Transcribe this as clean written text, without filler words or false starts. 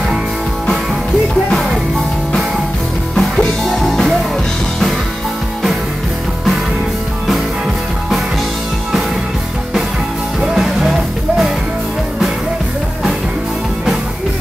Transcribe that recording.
Kick out. Kick like a drum. Well, I guess where it goes and I guess that I could.